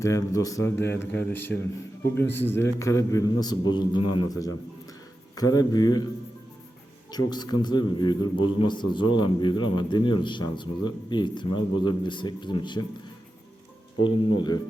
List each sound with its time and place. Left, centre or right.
0.0 s a man's voice: centre
7.1 s a man's voice: centre
14.0 s a man's voice: centre